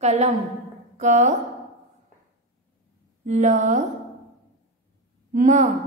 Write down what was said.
कलम, क ल म।